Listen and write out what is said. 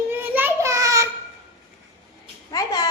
Bye bye.